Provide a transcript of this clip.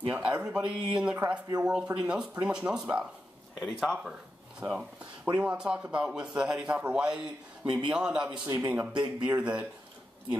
You know, everybody in the craft beer world pretty much knows about. Heady Topper. So, what do you want to talk about with the Heady Topper? Why, I mean, beyond obviously being a big beer that, you